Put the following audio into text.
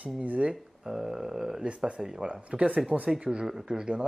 L'espace à vivre. Voilà. En tout cas, c'est le conseil que je donnerais.